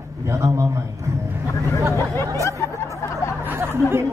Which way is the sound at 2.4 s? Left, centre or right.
Left.